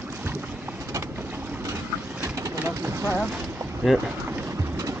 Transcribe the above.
Yeah.